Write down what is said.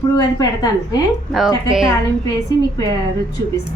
ఇప్పుడు అది పెడతాను. చక్కగా తాలింపు వేసి మీకు రుచి చూపిస్తాను.